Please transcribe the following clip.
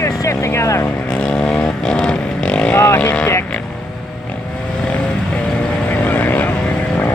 Your shit together. Oh, he's dick.